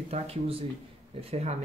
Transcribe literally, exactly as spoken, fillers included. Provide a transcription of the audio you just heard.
Evitar que use ferramentas.